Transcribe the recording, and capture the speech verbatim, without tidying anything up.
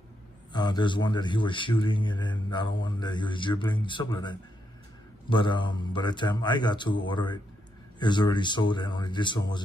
Uh, there's one that he was shooting, and then another one that he was dribbling, something like that. But um, by the time I got to order it, it was already sold, and only this one was.